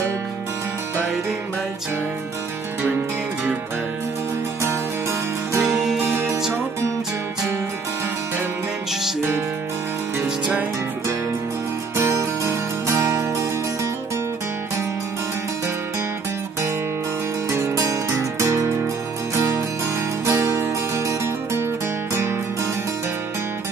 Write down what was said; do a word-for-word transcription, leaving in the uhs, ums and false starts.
Biding my time, drinking her wine. We talked until two, and then she said, it's time for bed.